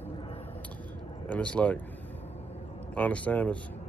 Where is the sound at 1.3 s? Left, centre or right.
Centre.